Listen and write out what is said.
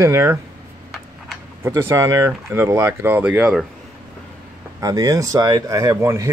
In there, put this on there, and it'll lock it all together. On the inside, I have one here.